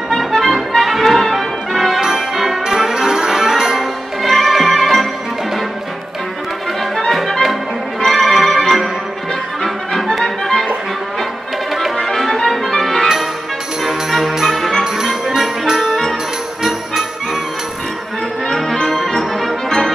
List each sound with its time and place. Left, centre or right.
0.1 s music: centre
2.0 s music: centre
4.2 s music: centre
7.1 s music: centre
8.0 s organ: centre
9.6 s music: centre
12.0 s music: centre
15.0 s music: centre
15.9 s brass instrument: centre
18.5 s brass instrument: centre